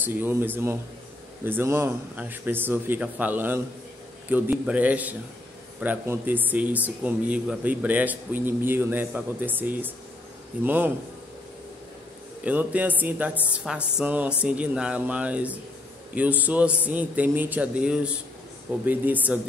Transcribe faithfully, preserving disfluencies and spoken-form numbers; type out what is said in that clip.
Senhor, meus irmãos. Meus irmãos, as pessoas ficam falando que eu dei brecha para acontecer isso comigo, abri brecha pro inimigo, né, para acontecer isso. Irmão, eu não tenho assim satisfação assim de nada, mas eu sou assim, temente a Deus, obedeço a Deus.